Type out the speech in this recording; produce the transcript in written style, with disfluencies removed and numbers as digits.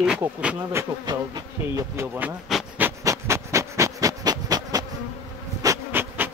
Kokusuna da çok şey yapıyor bana.